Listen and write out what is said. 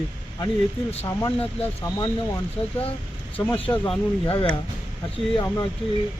आणि येथील सामान्यातल्या सामान्य माणसाच्या समस्या जाणून घ्याव्या अशी आमची.